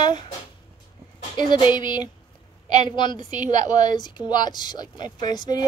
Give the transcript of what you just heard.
Is a baby, and if you wanted to see who that was, you can watch like my first video.